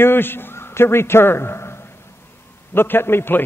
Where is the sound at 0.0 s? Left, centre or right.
Left.